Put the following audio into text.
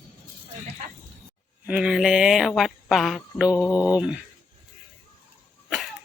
มาแล้ววัดปากโดม